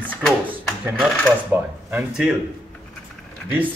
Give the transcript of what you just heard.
It's closed, you cannot pass by until this.